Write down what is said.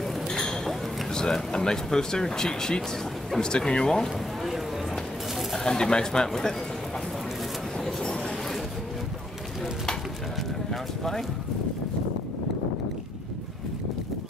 There's a nice poster, cheat sheet, you can stick on your wall. A handy mouse mat with it. Power supply.